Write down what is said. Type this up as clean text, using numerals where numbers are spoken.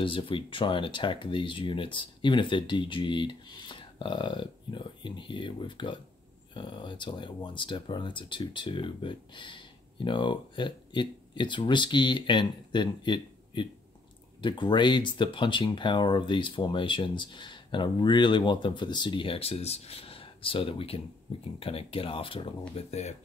If we try and attack these units, even if they're DG'd, you know, in here we've got, it's only a one stepper and that's a 2-2, but you know, it's risky, and then it degrades the punching power of these formations, and I really want them for the city hexes so that we can kind of get after it a little bit there.